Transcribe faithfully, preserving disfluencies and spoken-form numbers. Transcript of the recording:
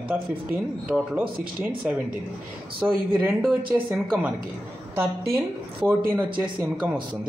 Fifteen total sixteen seventeen. So ఇవి రెండు వచ్చేసి ఇన్కమ్ మనకి థర్టీన్ ఫోర్టీన్ వచ్చేసి ఇన్కమ్ వస్తుంది.